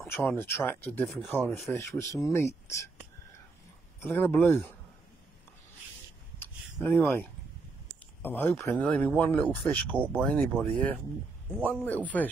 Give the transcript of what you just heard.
I'm trying to attract a different kind of fish with some meat. Look at the blue. Anyway, I'm hoping there's only one little fish caught by anybody here. One little fish.